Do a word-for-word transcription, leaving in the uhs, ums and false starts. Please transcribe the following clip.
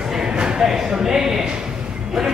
Okay, so Megan.